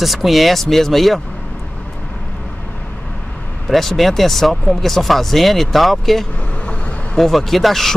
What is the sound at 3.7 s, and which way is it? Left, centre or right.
Speech, centre.